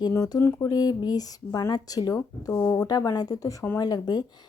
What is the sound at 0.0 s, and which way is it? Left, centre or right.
Speech, centre.